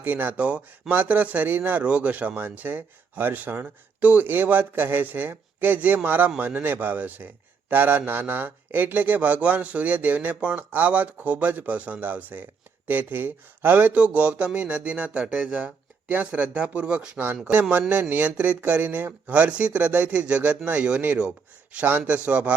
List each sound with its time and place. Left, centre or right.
0.0 s speech: right